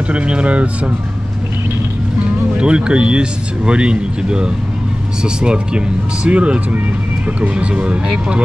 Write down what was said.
Которые мне нравятся. Только есть вареники, да, со сладким сыром, этим, как его называют?